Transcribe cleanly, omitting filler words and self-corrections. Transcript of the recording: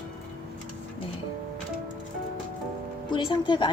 네. 뿌리 상태가